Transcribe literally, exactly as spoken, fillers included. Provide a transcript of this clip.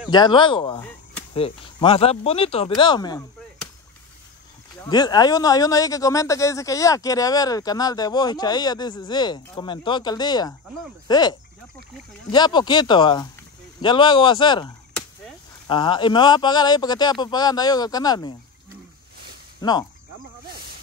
Ya luego, va. Sí. Van a estar bonitos los videos, man. Hay uno, hay uno ahí que comenta que dice que ya quiere ver el canal de vos y Chaías, dice, sí, comentó aquel día. Sí. Ya poquito, ya. Ya poquito, va. Ya luego va a ser. ¿Sí? Ajá. ¿Y me vas a pagar ahí porque te haga propaganda yo en el canal, mío? No. Vamos a ver.